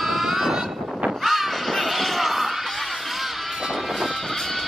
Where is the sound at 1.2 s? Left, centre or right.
Centre.